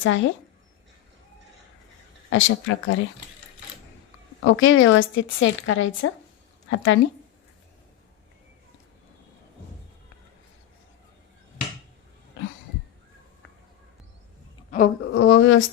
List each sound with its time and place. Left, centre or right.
0.0 s a woman's voice: left
2.3 s a woman's voice: left
4.4 s a woman's voice: left
14.7 s speech: left